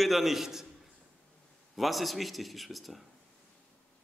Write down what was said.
Da nicht. Was ist wichtig, Geschwister?